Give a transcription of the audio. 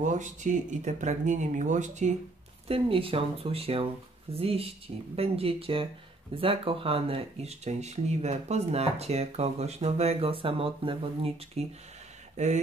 Miłości i te pragnienie miłości w tym miesiącu się ziści. Będziecie zakochane i szczęśliwe, poznacie kogoś nowego, samotne wodniczki.